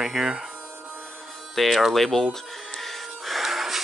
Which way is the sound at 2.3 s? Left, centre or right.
Centre.